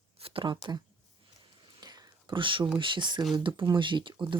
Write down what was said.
Втрати. Прошу вищі сили, допоможіть.